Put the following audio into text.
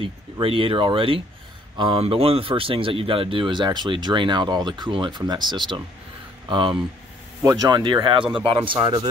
The radiator already, but one of the first things that you've got to do is actually drain out all the coolant from that system. What John Deere has on the bottom side of